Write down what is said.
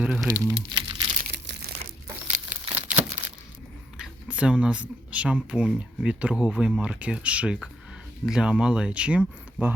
Гривні. Це у нас шампунь від торгової марки Шик для малечі.